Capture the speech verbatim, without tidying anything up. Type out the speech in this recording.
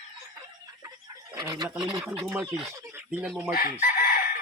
Ay, nakalimutan ko, Markings. Tingnan mo, Markings.